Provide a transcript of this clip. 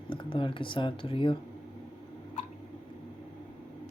Ne kadar güzel duruyor.